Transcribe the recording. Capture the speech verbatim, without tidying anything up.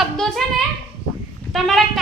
શબ્દો છે ને તમારા.